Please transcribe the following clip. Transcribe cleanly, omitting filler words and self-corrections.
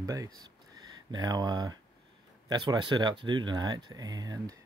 Bass. Now, that's what I set out to do tonight, and